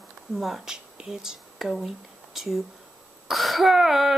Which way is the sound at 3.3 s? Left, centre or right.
Centre.